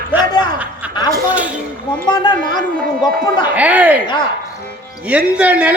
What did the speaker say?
அம்மானா நான் உனக்கு உங்க ஒப்பண்டா. ஏய், எந்த நிலை?